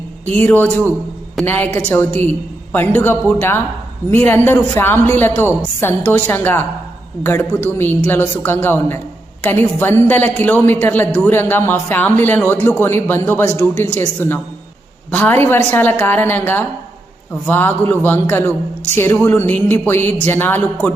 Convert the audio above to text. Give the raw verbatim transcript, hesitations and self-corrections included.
ఈరోజు వినాయక చవితి పండుగ పూట మీరందరూ ఫ్యామిలీలతో సంతోషంగా గడుపుతూ మీ ఇంట్లలో సుఖంగా ఉన్నారు. కానీ వందల కిలోమీటర్ల దూరంగా మా ఫ్యామిలీలను వదులుకొని బందోబస్తు డ్యూటీలు చేస్తున్నాం. భారీ వర్షాల కారణంగా వాగులు, వంకలు, చెరువులు నిండిపోయి జనాలు.